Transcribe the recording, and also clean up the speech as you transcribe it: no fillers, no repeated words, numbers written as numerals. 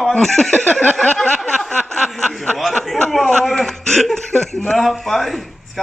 Uma hora. Não, rapaz.